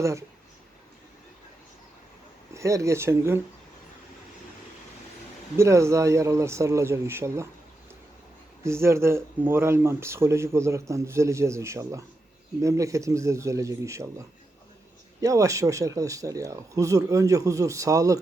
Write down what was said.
Kadar her geçen gün biraz daha yaralar sarılacak inşallah. Bizler de moralman, psikolojik olaraktan düzeleceğiz inşallah. Memleketimiz de düzelecek inşallah. Yavaş yavaş arkadaşlar ya. Huzur, önce huzur, sağlık.